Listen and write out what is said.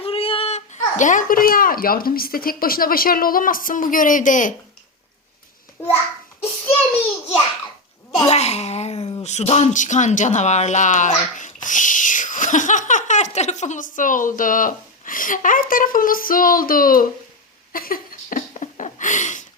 Buraya. Gel buraya. Yardım iste, tek başına başarılı olamazsın bu görevde. İstemeyeceğim. Wow, sudan çıkan canavarlar. Her tarafımız su oldu. Her tarafımız su oldu.